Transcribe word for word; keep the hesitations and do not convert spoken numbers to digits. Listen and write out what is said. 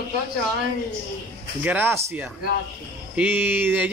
Gracias. Gracias. Y ella.